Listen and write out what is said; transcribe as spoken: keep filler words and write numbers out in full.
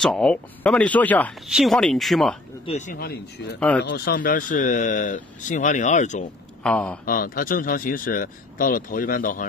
走。那么你说一下杏花岭区嘛？对，杏花岭区，嗯，然后上边是杏花岭二中。啊啊，它正常行驶到了头一班导航。